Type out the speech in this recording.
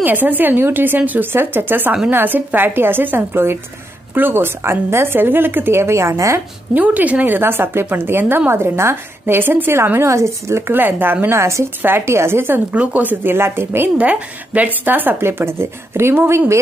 Essential nutrition to cells such as amino acid, fatty acids and glucose. அந்த செல்களுக்கு தேவையான நியூட்ரிஷனை இதை தான் சப்ளை பண்ணுது. எந்த மாதிரினா இந்த essential amino acids இருக்குல்ல, இந்த amino acids, fatty acids and glucose இது எல்லாத்தையுமே இந்த பிளட்ஸ் தான் சப்ளை பண்ணுது. ரிமூவிங்.